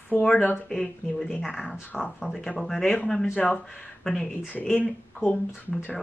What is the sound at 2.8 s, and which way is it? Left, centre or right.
Speech, left.